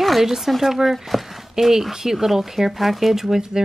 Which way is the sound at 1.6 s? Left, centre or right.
Centre.